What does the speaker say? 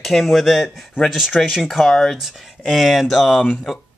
Came with it, registration cards, and